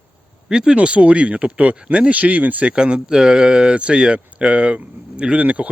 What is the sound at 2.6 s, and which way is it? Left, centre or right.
Speech, right.